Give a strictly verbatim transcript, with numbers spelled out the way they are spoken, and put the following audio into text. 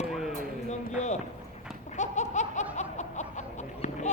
넘겨.